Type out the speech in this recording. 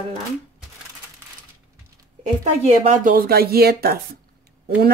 Esta lleva dos galletas. Una